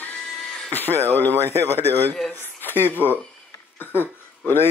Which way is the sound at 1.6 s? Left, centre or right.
Left.